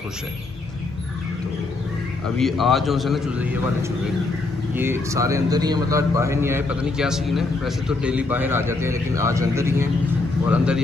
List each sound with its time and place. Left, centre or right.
2.3 s a man's voice: centre